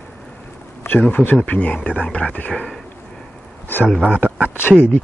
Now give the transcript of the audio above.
Cioè non funziona più niente, dai, in pratica. Salvata, accedi.